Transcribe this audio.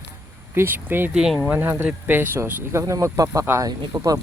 Fish feeding, 100 pesos. Ikaw na magpapakain. Ikaw pa.